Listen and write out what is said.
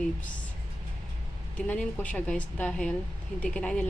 Leaves. Tinanim ko siya, guys, dahil hindi kinain nila.